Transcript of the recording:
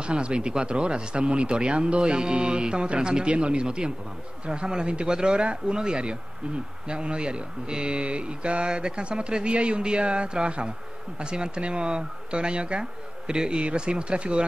Las 24 horas, están monitoreando y transmitiendo al mismo tiempo, vamos. Trabajamos las 24 horas, uno diario. Ya, uno diario. Y descansamos 3 días y un día trabajamos. Así mantenemos todo el año acá, y recibimos tráfico durante